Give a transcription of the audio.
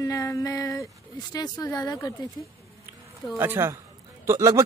मैं stage show ज़्यादा करती थी। तो अच्छा, तो लगभग।